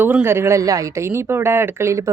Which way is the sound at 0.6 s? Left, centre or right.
Right.